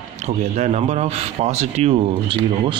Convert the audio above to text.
Okay, the number of positive zeros.